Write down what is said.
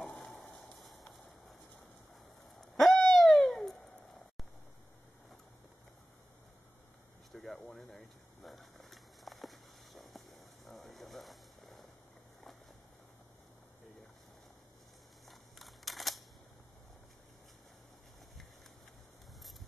You still got one in there, ain't you? No. So, yeah. No, I got that one. There you go.